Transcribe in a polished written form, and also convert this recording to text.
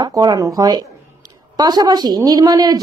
করানো হয়। পাশাপাশি নির্মাণের।